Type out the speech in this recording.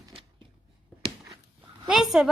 Neyse.